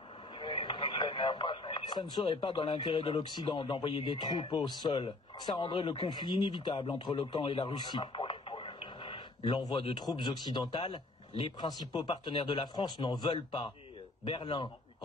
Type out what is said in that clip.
Ça ne serait pas dans l'intérêt de l'Occident d'envoyer des troupes au sol. Ça rendrait le conflit inévitable entre l'OTAN et la Russie. L'envoi de troupes occidentales, les principaux partenaires de la France n'en veulent pas. Berlin.